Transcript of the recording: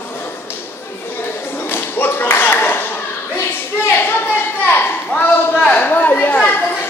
Вот хорошо. Мало ударов. Давай, я.